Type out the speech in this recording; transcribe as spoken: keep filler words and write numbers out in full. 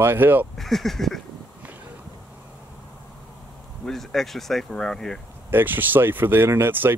Might help. We're just extra safe around here. Extra safe for the internet safety.